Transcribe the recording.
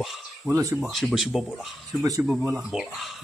बोलो Shiva. Shiva Shiva Bola. Shiva Shiva Bola. Bola.